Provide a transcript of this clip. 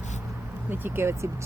Не тільки оці.